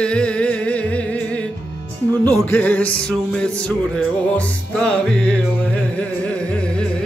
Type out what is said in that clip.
Mnoge su me cure ostavile.